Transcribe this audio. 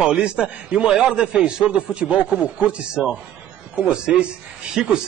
Paulista e o maior defensor do futebol como curtição. Com vocês, Chico.